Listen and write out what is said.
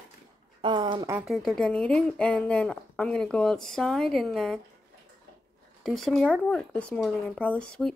After they're done eating, and then I'm gonna go outside and do some yard work this morning and probably sweep.